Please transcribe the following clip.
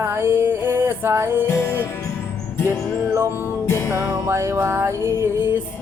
ใส เย็นลมเย็นไหวไหว